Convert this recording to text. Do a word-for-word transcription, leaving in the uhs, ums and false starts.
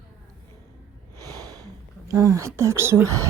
А, так що.